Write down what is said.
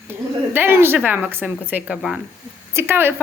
Де він живе, Максимку, цей кабан? Цікавий.